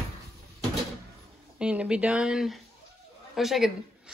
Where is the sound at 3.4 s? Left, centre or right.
Centre.